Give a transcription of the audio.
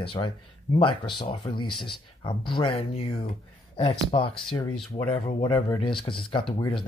Right? Microsoft releases a brand new Xbox Series, whatever it is, because it's got the weirdest